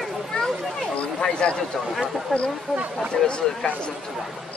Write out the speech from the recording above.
我们拍一下就走了。这个是刚生出来的。